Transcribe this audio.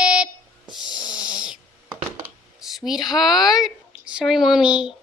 Sweetheart? Sorry, Mommy.